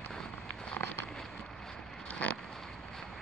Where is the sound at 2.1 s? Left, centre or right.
Left.